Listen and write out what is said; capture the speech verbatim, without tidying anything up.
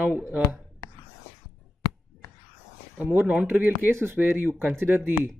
Now, uh, a more non-trivial case is where you consider the